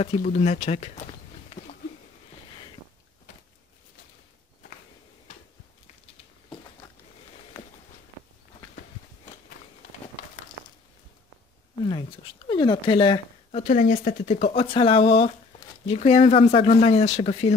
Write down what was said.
Taki budyneczek. No i cóż, to będzie na tyle. O tyle niestety tylko ocalało. Dziękujemy Wam za oglądanie naszego filmu.